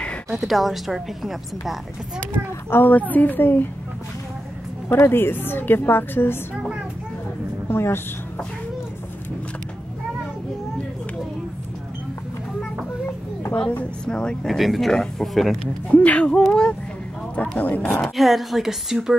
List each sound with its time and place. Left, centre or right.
0.3 s a woman's voice: centre
2.7 s a woman's voice: left
4.8 s a woman's voice: left
7.7 s a woman's voice: left
13.0 s a sound: left
13.6 s a woman's voice: left
14.5 s a woman's voice: centre
15.9 s speech: left
17.4 s speech: left
18.0 s a woman's voice: centre